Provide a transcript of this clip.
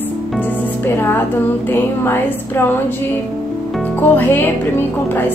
Desesperada, não tenho mais pra onde correr pra mim comprar.